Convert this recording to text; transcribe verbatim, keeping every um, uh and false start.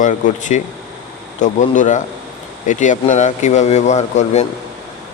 ব্যবহার করছি। তো বন্ধুরা, এটি আপনারা কিভাবে ব্যবহার করবেন?